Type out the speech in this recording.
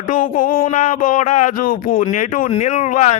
అటుకూన బోడ చూపు నెటు నిల్వ.